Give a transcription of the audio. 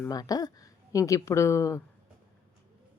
అనమాట. ఇంక ఇప్పుడు.